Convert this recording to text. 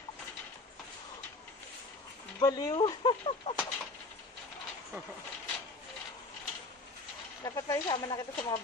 Baliw. Dapat pala isama na kita sa mga.